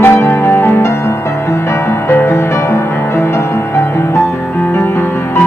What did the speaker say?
(no speech)